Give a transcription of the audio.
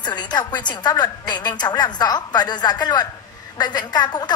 Xử lý theo quy trình pháp luật để nhanh chóng làm rõ và đưa ra kết luận. Bệnh viện K cũng thông.